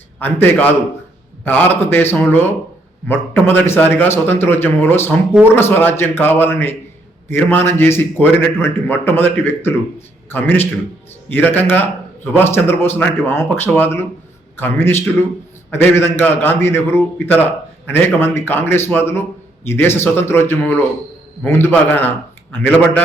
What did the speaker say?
అంతేకాదు, భారతదేశంలో మొట్టమొదటిసారిగా స్వతంత్రోద్యమంలో సంపూర్ణ స్వరాజ్యం కావాలని తీర్మానం చేసి కోరినటువంటి మొట్టమొదటి వ్యక్తులు కమ్యూనిస్టులు. ఈ రకంగా సుభాష్ చంద్రబోస్ లాంటి వామపక్షవాదులు, కమ్యూనిస్టులు, అదేవిధంగా గాంధీ, నెహ్రూ, ఇతర అనేక మంది కాంగ్రెస్ వాదులు ఈ దేశ స్వతంత్రోద్యమంలో ముందు భాగాన నిలబడ్డారు.